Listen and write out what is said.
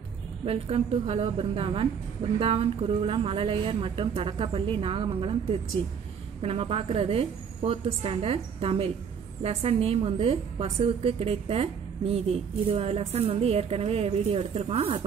Welcome to hello Brindavan. Brindavan Gurukulam மழலையர் மற்றும் தொடக்கப்பள்ளி, நாகமங்கலம், திருச்சி. இப்போ நம்ம பார்க்குறது fourth standard Tamil lesson name வந்து பசுவுக்கு கிடைத்த நீதி. இது லெசன் வந்து ஏற்கனவே வீடியோ எடுத்திருக்கோம். அது.